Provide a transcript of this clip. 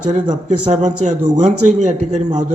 आचार्य दबके साहेबांचं, या दोघांचंही मी या ठिकाणी.